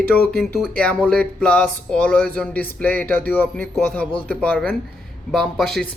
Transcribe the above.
এটাও কিন্তু AMOLED plus always on display, এটা দিয়েও আপনি কথা বলতে পারবেন। বাম পাশে।